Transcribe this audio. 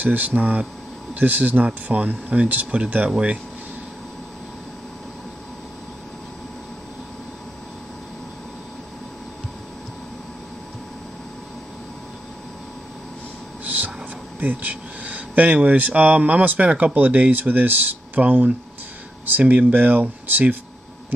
This is not fun. I mean, just put it that way. Son of a bitch. Anyways, I'm gonna spend a couple of days with this phone, Symbian Belle, see if,